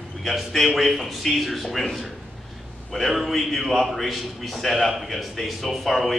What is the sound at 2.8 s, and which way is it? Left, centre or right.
A man's voice, centre.